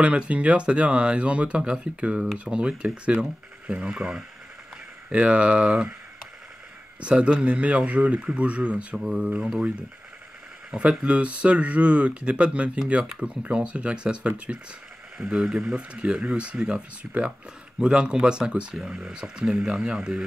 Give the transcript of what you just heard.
Les Madfinger, c'est-à-dire ils ont un moteur graphique sur Android qui est excellent. Il y en a encore là. Et ça donne les meilleurs jeux, les plus beaux jeux hein, sur Android. En fait, le seul jeu qui n'est pas de Madfinger qui peut concurrencer, je dirais que c'est Asphalt 8 de Gameloft, qui a lui aussi des graphismes super. Modern Combat 5 aussi, hein, sorti l'année dernière, des